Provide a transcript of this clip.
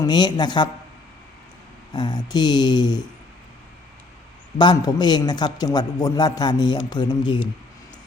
นี้นะครับ ที่ บ้านผมเองนะครับ จังหวัดอุบลราชธานีอำเภอน้ำยืน